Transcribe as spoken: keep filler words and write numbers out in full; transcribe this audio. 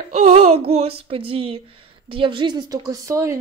О, господи! Да я в жизни столько соли.